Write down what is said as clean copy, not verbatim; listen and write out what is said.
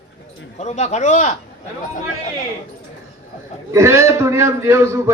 ખરો બા ખરો. કે દુનિયામાં જેવ છું.